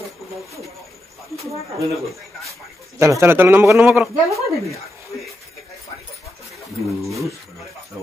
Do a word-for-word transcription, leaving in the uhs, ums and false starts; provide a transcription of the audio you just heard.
ଚାଲ ଚାଲ ଚାଲ, ନମ କର, ନମ କର।